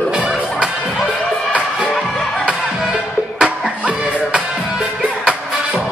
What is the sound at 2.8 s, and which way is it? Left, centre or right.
Music, centre.